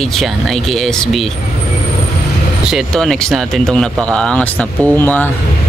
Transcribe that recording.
Yan, Nike SB. So ito, next natin tong napakaangas na Puma.